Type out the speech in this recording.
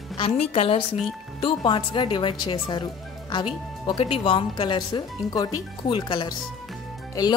అన్ని కలర్స్ని 2 పార్ట్స్గా డివైడ్ చేశారు. అవి ఒకటి వామ్ కలర్స్, ఇంకోటి cool colours. Yellow.